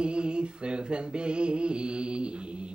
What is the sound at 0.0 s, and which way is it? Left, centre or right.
Music, right.